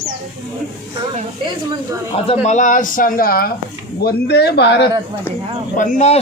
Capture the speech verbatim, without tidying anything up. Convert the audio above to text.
तेच म्हणतो आम्ही. आता मला आज सांगा, वंदे भारत पन्नास.